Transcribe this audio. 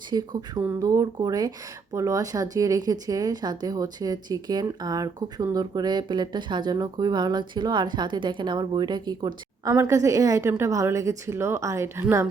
খুব সুন্দর করে পোলোয়া সাজিয়ে রেখেছে, সাথে হচ্ছে চিকেন, আর খুব সুন্দর করে প্লেটটা সাজানো খুবই ভালো লাগছিল। আর সাথে দেখেন আমার বইটা কি করছে। আমার কাছে এই আইটেমটা ভালো লেগেছিল। আর এটার নাম